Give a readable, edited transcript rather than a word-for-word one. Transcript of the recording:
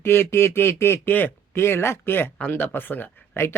தே தே தே தே தே தேல தே அந்த பசங்க. ரைட்டா?